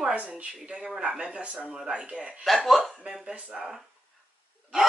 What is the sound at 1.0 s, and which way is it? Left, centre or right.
Speech, right.